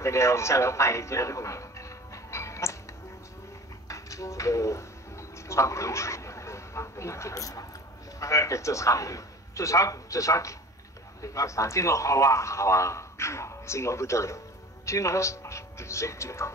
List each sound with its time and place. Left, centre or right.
0.0 s a man's voice: left
2.3 s music: left
3.9 s a sound: left
8.2 s a man's voice: left